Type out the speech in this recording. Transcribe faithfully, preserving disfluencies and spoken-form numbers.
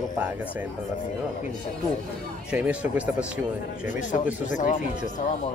Paga sempre alla fine, no? Quindi se tu ci hai messo questa passione, ci hai messo questo sacrificio.